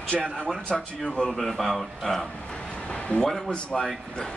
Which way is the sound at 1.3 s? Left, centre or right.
Centre.